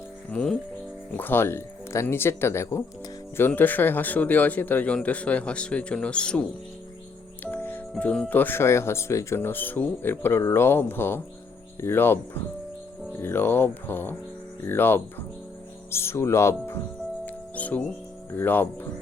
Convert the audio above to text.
মু ঘল। তার নিচেরটা দেখো, যন্ত্রশয় হস্য দেওয়া আছে, তাহলে যন্ত্রশয় হস্যের জন্য সু, যন্ত্রশয় হস্যের জন্য সু। এরপর ল ভ লব, ল ভ লব, সুলভ, সুলভ।